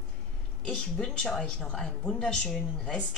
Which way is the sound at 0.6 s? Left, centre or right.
Centre.